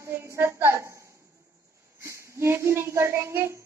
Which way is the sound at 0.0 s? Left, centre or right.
Right.